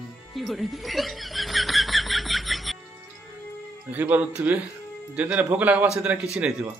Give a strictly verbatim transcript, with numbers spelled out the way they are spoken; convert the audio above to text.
ଦେଖିପାରୁଥିବେ, ଯେଦିନ ଭୋକ ଲାଗ୍ବା ସେଦିନ କିଛି ନାଇଁ ଥିବା।